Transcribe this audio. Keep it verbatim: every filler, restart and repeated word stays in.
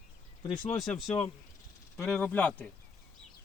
Прийшлося все переробляти.